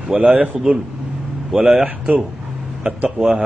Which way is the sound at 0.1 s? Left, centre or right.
Right.